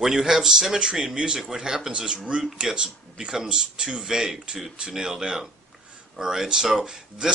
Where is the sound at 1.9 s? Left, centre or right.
Right.